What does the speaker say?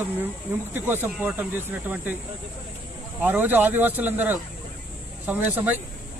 విముక్తి కోసం పోరాటం చేసినటువంటి ఆ రోజు ఆదివాసులందరూ సమావేశమై.